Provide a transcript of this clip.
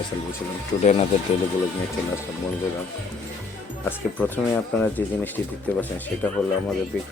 বলছিলাম। Today another daily blog নিয়ে চলে আসলাম। বন্ধুরা, আজকে প্রথমে আপনারা যে জিনিসটি দেখতে পাচ্ছেন সেটা হলো আমাদের।